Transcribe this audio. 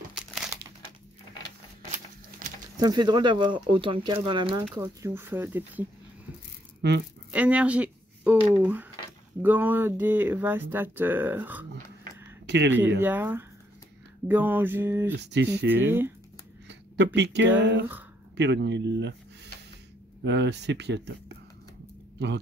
Ça me fait drôle d'avoir autant de cartes dans la main quand tu ouvres des petits. Énergie eau. Gant dévastateur. Kirlia. Gant justicier. Taupiqueur. Pyronille. Sepiatop.